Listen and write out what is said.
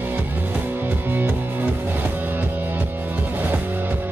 (no speech)